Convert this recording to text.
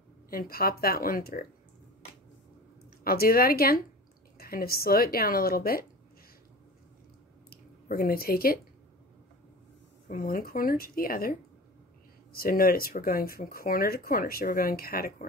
and pop that one through. I'll do that again, kind of slow it down a little bit. We're going to take it from one corner to the other. So notice we're going from corner to corner, so we're going catacorner.